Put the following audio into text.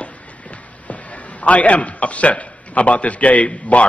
I am upset about this gay bar.